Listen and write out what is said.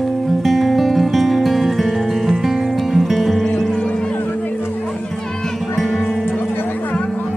(no speech)